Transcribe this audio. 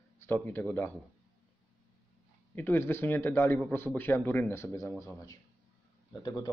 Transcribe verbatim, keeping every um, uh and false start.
stopni tego dachu. I tu jest wysunięte dalej po prostu, bo chciałem tu rynnę sobie zamocować. Dlatego to.